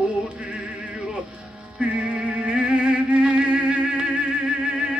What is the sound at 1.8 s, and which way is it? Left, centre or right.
Music, right.